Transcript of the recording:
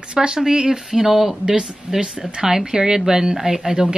Especially if, you know, there's a time period when I don't get